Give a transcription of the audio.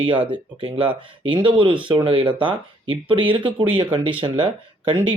முடியாது. ஓகேங்களா? இந்த ஒரு சூழ்நிலையில தான் இப்படி இருக்கக்கூடிய கண்டிஷனில்.